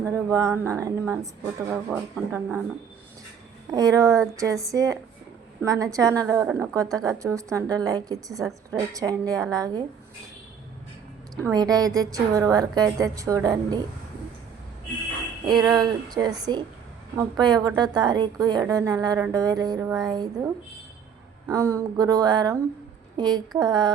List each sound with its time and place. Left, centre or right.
0.0 s a woman's voice: centre
3.7 s a woman's voice: centre
11.4 s a woman's voice: centre
15.6 s a woman's voice: centre